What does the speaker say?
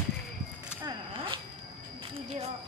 ううん。ビデオ。